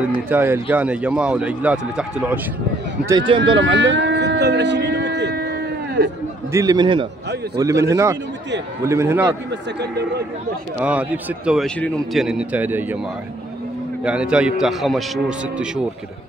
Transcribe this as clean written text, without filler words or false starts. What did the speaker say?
النتاية القانة يا جماعة والعجلات اللي تحت العشر. نتايتين دول يا معلم؟ 26 و200. دي اللي من هنا. أيوه. واللي من هناك. واللي من هناك. دي مسكن الراجل. دي ب 26 و200 النتاية دي يا جماعة، يعني نتاية بتاع 5 شهور 6 شهور كده.